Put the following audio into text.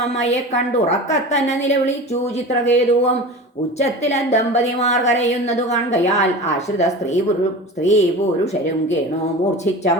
അമ്മയെ കണ്ടുറക്കത്തന്നെ നിലവിളിച്ചു ചിത്രകേതുവും. ഉച്ചത്തിലെ ദമ്പതിമാർ കരയുന്നതു കാൺകയാൽ ആശ്രിത സ്ത്രീ പുരുഷരും കേണു മൂർച്ഛിച്ച.